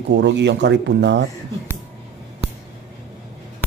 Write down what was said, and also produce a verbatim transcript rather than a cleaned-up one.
Kurog iyang karipunat.